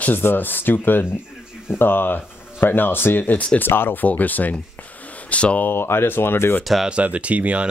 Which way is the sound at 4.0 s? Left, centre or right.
Left.